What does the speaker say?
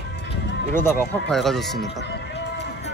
이러다가 확 밝아졌으니까.